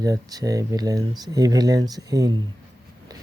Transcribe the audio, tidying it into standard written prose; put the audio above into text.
যাচ্ছে ইভিলেন্স ইন।